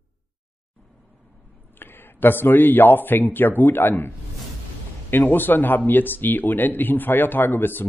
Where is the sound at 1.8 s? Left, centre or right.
Left.